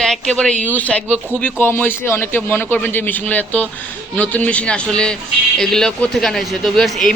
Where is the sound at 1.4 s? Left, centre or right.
Left.